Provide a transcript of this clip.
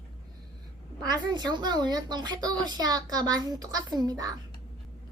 맛은 지난번에 올렸던 팔도도시락과 맛은 똑같습니다.